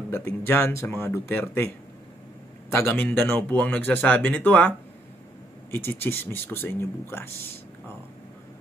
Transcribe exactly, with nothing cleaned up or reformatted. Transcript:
Pagdating dyan sa mga Duterte. Taga Mindanao po ang nagsasabi nito ha. Ichichismis ko sa inyo bukas. Oh.